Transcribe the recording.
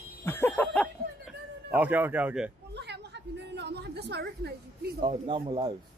Okay. Wallahi, I'm not happy. No, I'm not happy. That's why I recognize you. Please don't. Oh, now I'm alive.